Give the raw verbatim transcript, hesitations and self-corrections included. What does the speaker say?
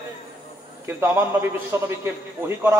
কিন্তু আমার নবী বিশ্ব নবীকে ওহী করা।